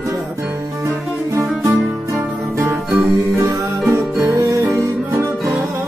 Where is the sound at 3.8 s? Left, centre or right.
Right.